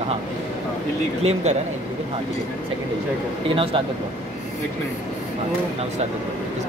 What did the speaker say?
हाँ। Illegal. Claim करा ना इलीगल। हाँ ठीक है, सेकंड ठीक है, now start the clock. एक मिनट। हाँ, now start the clock.